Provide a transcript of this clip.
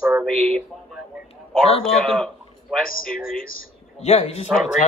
For the ARCA West Series. Yeah, he just had a